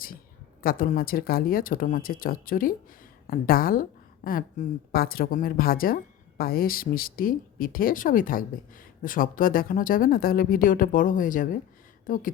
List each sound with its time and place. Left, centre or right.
0.6 s a woman's voice: left